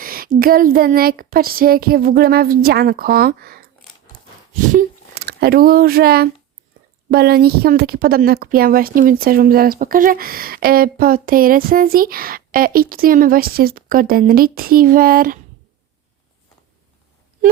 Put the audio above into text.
Goldenek, patrzcie, jakie w ogóle ma wdzianko. Róże, baloniki, mam takie podobne kupiłam właśnie, więc też wam zaraz pokażę po tej recenzji. I tutaj mamy właśnie Golden Retriever.